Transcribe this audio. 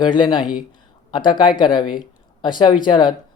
घडले नाही. आता काय करावे अशा विचारात.